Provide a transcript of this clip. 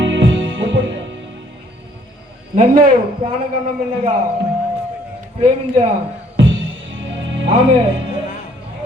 ఎప్పుడు నన్ను ప్రాణకన్నా మిన్నగా ప్రేమించిన ఆమె.